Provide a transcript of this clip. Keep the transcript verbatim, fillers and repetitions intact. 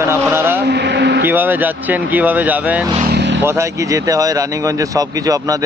আপনারা কিভাবে যাচ্ছেন, কিভাবে যাবেন, কোথায় কি যেতে হয় রানীগঞ্জে সব কিছু আপনাদের।